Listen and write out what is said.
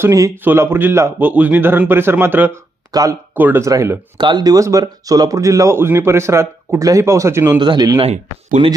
असूनही सोलापूर जिल्हा व उजनी धरण परिसर मात्र काल कोरडच राहिलं. काल दिवसभर सोलापूर जिल्हा व उजनी परिसरात कुठल्याही पावसाची नोंद झालेली नाही. पुणे.